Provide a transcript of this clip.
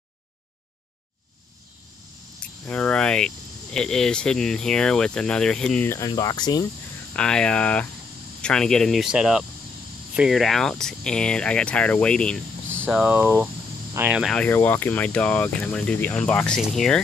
Alright, it is Hiddn here with another hidden unboxing. I trying to get a new setup figured out, and I got tired of waiting. So I am out here walking my dog, and I'm going to do the unboxing here.